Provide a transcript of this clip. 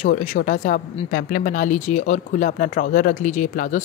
छोटा सा पेम्पलम बना लीजिए और खुला अपना ट्राउज़र रख लीजिए, प्लाजो।